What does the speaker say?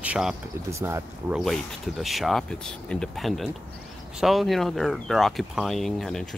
Shop, it does not relate to the shop. It's independent. So, you know, they're occupying an interesting